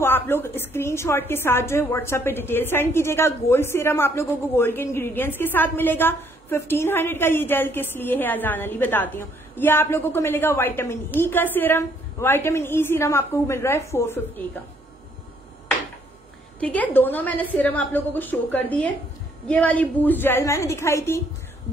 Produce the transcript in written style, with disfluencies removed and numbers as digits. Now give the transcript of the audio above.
आप लोग स्क्रीनशॉट के साथ जो है व्हाट्सएप पे डिटेल सेंड कीजिएगा। गोल्ड सीरम आप लोगों को गोल्ड के इंग्रेडिएंट्स के साथ मिलेगा। 1500 का ये जेल किस लिए है अजान अली बताती हूँ। ये आप लोगों को मिलेगा विटामिन ई का serum, vitamin E serum आपको मिल रहा है 450 का, ठीक है। दोनों मैंने सीरम आप लोगों को शो कर दिए। ये वाली बूस्ट जेल मैंने दिखाई थी।